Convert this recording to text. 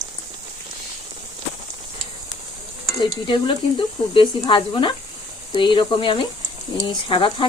তো এই পিঠেগুলো কিন্তু খুব বেশি ভাজবো না, তো এইরকমই আমি সাদা।